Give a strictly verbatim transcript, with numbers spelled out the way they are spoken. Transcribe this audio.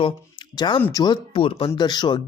જામ જોધપુર પંદરસો.